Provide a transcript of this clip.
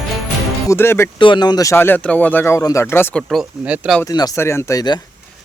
ಕುದುರೆಬೆಟ್ಟು ಅನ್ನೋ ಒಂದು ಶಾಲೆ ಹತ್ರ ಹೋದಾಗ ಅವರೊಂದು ಅಡ್ರೆಸ್ ಕೊಟ್ಟರು, ನೇತ್ರಾವತಿ ನರ್ಸರಿ ಅಂತ ಇದೆ.